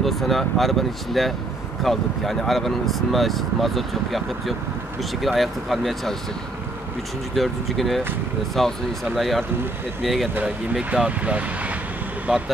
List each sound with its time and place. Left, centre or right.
0.0 s speech: centre
7.3 s speech: centre
10.4 s speech: centre
12.3 s speech: centre